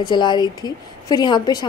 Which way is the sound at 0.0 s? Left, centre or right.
Centre.